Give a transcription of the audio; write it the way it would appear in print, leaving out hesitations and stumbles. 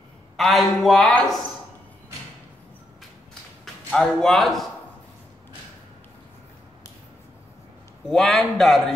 I was wondering.